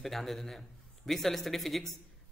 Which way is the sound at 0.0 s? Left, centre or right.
Centre.